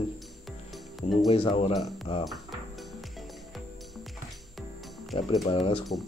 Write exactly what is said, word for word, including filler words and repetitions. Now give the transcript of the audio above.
Con muy buen sabor a ajo. Voy a prepararlas con